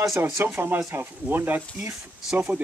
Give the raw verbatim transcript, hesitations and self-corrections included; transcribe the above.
Some farmers have wondered if sulfur.